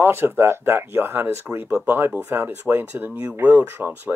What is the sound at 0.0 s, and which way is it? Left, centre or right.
Speech, right.